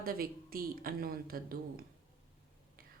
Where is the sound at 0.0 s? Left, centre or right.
Right.